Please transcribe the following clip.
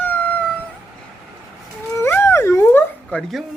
അയ്യോ, കടിക്കാൻ.